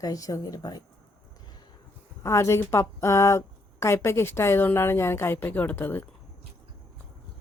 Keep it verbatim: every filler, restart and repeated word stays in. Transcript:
കഴിച്ച് നോക്കിയിട്ട് പറയും. ആദ്യത്തേക്ക് പപ്പ കയ്പ്പയ്ക്ക ഇഷ്ടമായതുകൊണ്ടാണ് ഞാൻ കയ്പ്പയ്ക്ക കൊടുത്തത്.